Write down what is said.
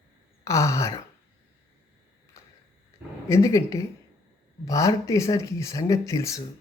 ఆహారం. ఎందుకంటే భారతదేశానికి ఈ సంగతి తెలుసు.